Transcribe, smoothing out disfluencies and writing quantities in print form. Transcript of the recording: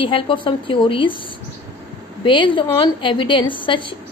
Help of some theories based on evidence such.